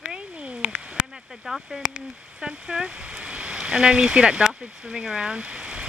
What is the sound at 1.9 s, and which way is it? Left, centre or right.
Speech, right.